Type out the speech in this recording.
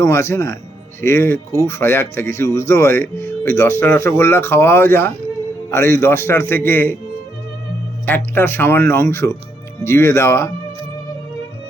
আছে না, সে খুব সজাগ থাকে, সে বুঝতে পারে ওই 10টা রসগোল্লা খাওয়াও যা, আর এই 10টার থেকে একটার সামান্য অংশ জিভে দেওয়া।